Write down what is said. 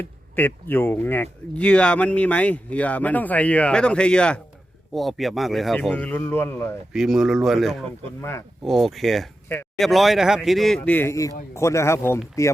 ติดอยู่แงก เหยื่อมันมีไหมเหยื่อมัน ไม่ต้องใส่เหยื่อ ไม่ต้องใส่เหยื่อโอ้เอาเปรียบมากเลยครับผม ฝีมือล้วนๆเลย ฝีมือล้วนๆเลย ไม่ต้องลงทุนมาก โอเค เรียบร้อยนะครับ ทีนี้นี่อีกคนนะครับผมเตรียม